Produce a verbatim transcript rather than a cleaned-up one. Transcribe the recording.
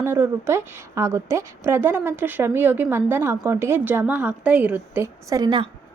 ರೂಪಾಯಿ ಆಗುತ್ತೆ. ಪ್ರಧಾನಮಂತ್ರಿ ಶ್ರಮಯೋಗಿ ಮನ್ಧನ್ ಅಕೌಂಟಿಗೆ ಜಮಾ ಆಗ್ತಾ ಇರುತ್ತೆ, ಸರಿನಾ?